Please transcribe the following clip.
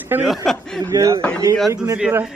एक मिनट पूरा।